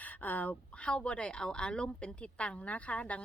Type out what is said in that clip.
เฮาบ่ได้เอาอารมณ์เป็นที่ตั้งนะคะ ดัง